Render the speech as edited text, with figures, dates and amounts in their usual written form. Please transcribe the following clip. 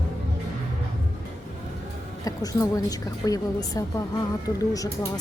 Також в новиночках появилося багато дуже класних.